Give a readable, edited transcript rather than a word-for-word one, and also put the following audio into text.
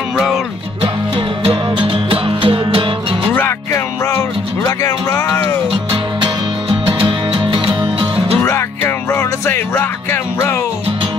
And roll. Rock and roll, rock and roll. Rock and roll, rock and roll. Rock and roll, let's say rock and roll.